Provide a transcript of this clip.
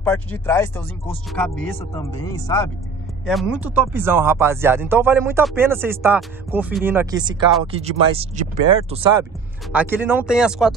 Parte de trás tem os encostos de cabeça também, sabe? É muito topzão, rapaziada. Então vale muito a pena você estar conferindo aqui esse carro aqui de mais de perto, sabe? Aqui ele não tem as quatro